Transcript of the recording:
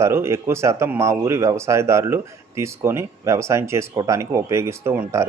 ఎక్కువ శాతం మా ఊరి వ్యవసాయదారులు తీసుకొని వ్యవసాయం చేసుకోవటానికి ఉపయోగిస్తూ ఉంటారు.